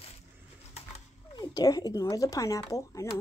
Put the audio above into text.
Right there, ignore the pineapple, I know.